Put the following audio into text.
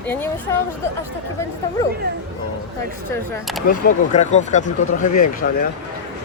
Ja nie myślałam, że to aż taki będzie tam ruch. Tak szczerze. No spoko, krakowska tylko trochę większa, nie?